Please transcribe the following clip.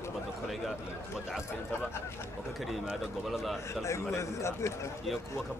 Kubadda koleyga iyo kubadda cagta intaba oo ka kala yimaada gobollada dalka Maraykanka iyo kuwa ka.